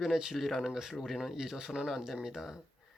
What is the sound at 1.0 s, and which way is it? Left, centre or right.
Speech, centre.